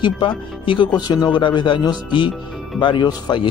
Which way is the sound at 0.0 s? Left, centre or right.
Left.